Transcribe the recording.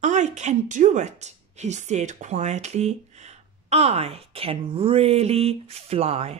"I can do it," he said quietly. "I can really fly."